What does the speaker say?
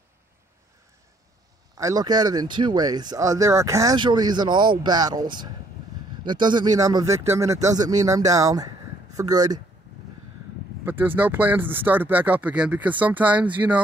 I look at it in two ways. There are casualties in all battles. That doesn't mean I'm a victim, and it doesn't mean I'm down for good. But there's no plans to start it back up again, because sometimes,